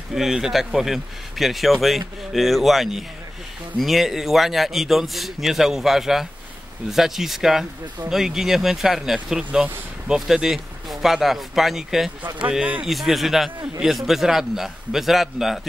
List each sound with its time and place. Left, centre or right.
0.1 s speech: centre
12.4 s speech: centre
12.8 s speech: centre